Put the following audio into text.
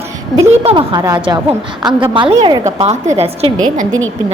திலீப மகாராஜாவும் அங்கே மலையழகை பார்த்து ரசிச்சுட்டே நந்தினி.